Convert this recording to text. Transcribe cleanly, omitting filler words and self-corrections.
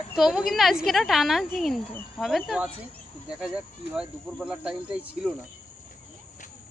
তবু কিন্তু আজকেরও টান আছে, কিন্তু হবে তো। আছে, দেখা যাক কি হয়। দুপুরবেলার টাইমটাই ছিল না।